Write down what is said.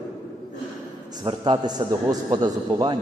Звертатися до Господа з упованням.